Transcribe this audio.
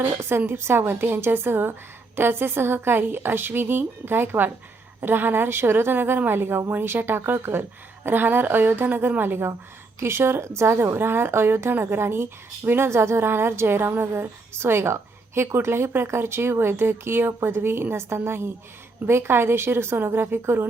संदीप सावंत यांच्यासह त्याचे सहकारी अश्विनी गायकवाड राहणार शरदनगर मालेगाव, मनीषा टाकळकर राहणार अयोध्यानगर मालेगाव, किशोर जाधव राहणार अयोध्यानगर आणि विनोद जाधव राहणार जयरामनगर सोयगाव हे कुठल्याही प्रकारची वैद्यकीय पदवी नसतानाही बेकायदेशीर सोनोग्राफी करून.